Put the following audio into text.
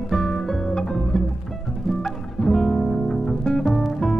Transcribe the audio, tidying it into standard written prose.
(no speech)